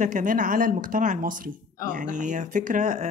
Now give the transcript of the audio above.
كمان على المجتمع المصري. يعني فكرة.